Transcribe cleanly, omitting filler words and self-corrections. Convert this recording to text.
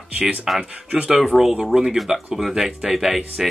Matches and just overall the running of that club on a day-to-day basis.